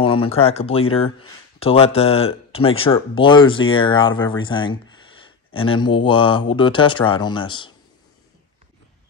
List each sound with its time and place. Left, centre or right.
0.0 s speech: centre